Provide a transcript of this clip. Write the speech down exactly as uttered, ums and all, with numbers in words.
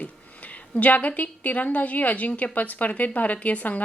जागतिक तिरंदाजी अजिंक्यपद स्पर्धेत भारतीय संघाने.